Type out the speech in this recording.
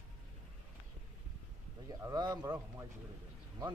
Tai ke aram para humai dibo lage. Eman.